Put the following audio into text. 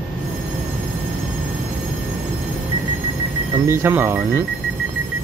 咁 B 7門。